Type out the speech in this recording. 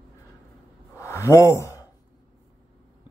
Whoa.